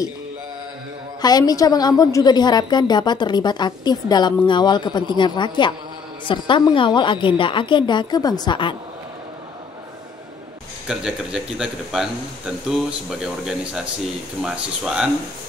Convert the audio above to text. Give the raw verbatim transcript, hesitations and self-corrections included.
H M I Cabang Ambon juga diharapkan dapat terlibat aktif dalam mengawal kepentingan rakyat, serta mengawal agenda-agenda kebangsaan. Kerja-kerja kita ke depan tentu sebagai organisasi kemahasiswaan.